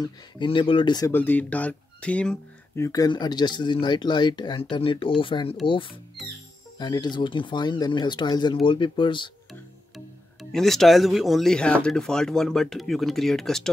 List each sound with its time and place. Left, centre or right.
0.0 s speech: left
6.2 s speech: centre
6.8 s speech: centre
10.5 s speech: centre